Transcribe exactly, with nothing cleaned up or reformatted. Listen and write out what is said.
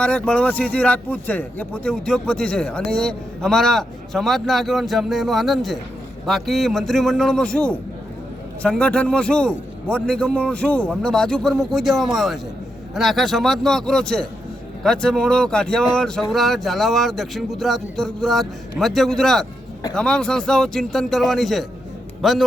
અમારે એક બળવંતસિંહજી રાજપૂત છે, એ પોતે ઉદ્યોગપતિ છે અને એ અમારા સમાજના આગેવાન છે, અમને એનો આનંદ છે. બાકી મંત્રીમંડળમાં શું, સંગઠનમાં શું, બોર્ડ નિગમમાં શું, અમને બાજુ પર મૂકી દેવામાં આવે છે અને આખા સમાજનો આક્રોશ છે. કચ્છ, મોડો, કાઠિયાવાડ, સૌરાષ્ટ્ર, ઝાલાવાડ, દક્ષિણ ગુજરાત, ઉત્તર ગુજરાત, મધ્ય ગુજરાત તમામ સંસ્થાઓ ચિંતન કરવાની છે. બંધ.